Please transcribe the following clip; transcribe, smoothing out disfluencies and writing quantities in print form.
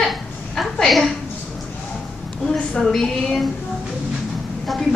Apa ya? Ngeselin. Tapi.